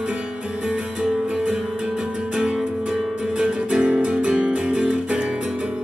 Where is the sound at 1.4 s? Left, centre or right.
Centre.